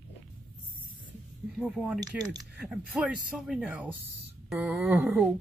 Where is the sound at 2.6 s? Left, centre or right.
Centre.